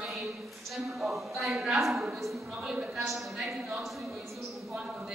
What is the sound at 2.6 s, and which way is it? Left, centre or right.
Speech, centre.